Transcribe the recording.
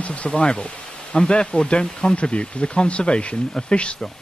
Of survival, and therefore don't contribute to the conservation of fish stocks.